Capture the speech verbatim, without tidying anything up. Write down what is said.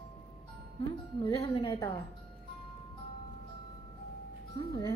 หึหนูจะทำยังไงต่อ หึหนูจะ